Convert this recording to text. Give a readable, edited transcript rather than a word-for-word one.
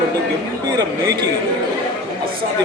ഗംഭീര മേക്കിംഗ്, അസാധ്യം.